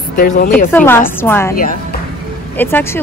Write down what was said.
There's only a few It's the last one. Yeah. It's actually